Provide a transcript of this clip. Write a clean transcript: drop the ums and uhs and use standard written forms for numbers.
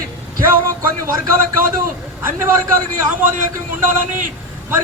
కేవలం కొన్ని వర్గాలకు కాదు, అన్ని వర్గాలకి ఆమోదయోగ్యంగా ఉండాలని మరి.